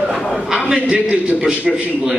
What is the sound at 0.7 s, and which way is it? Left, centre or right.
Speech, right.